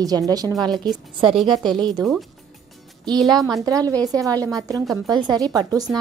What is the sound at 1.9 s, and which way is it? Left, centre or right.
Speech, centre.